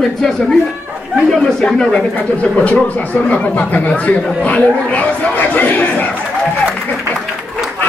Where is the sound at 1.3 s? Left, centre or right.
Centre.